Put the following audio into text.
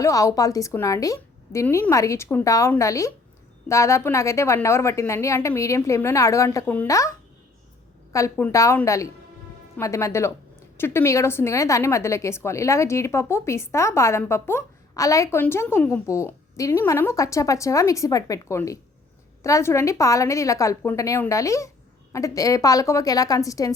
ఆవు పాలు తీసుకున్నా అండి. దీన్ని మరిగించుకుంటూ ఉండాలి. దాదాపు నాకైతే 1 అవర్ పట్టిందండి. అంటే మీడియం ఫ్లేమ్లోనే అడుగంటకుండా కలుపుకుంటూ ఉండాలి. మధ్య మధ్యలో చుట్టూ మీగడ వస్తుంది కానీ దాన్ని మధ్యలోకి వేసుకోవాలి. ఇలాగ జీడిపప్పు, పిస్తా, బాదం పప్పు, అలాగే కొంచెం కుంకుమ పువ్వు, దీన్ని మనము కచ్చా పచ్చగా మిక్సీ పట్టి పెట్టుకోండి. తర్వాత చూడండి, పాలు అనేది ఇలా కలుపుకుంటూనే ఉండాలి. అంటే పాలకోవాకి ఎలా కన్సిస్టెన్సీ.